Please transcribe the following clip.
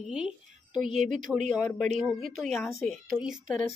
तो ये भी थोड़ी और बड़ी होगी, तो यहाँ से तो इस तरह।